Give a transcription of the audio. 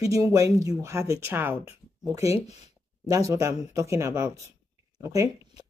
When you have a child, okay? That's what I'm talking about, okay?